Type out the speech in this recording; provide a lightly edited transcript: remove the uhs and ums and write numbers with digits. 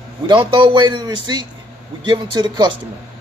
We don't throw away the receipt. We give them to the customer.